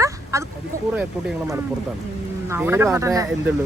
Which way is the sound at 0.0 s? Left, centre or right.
Centre.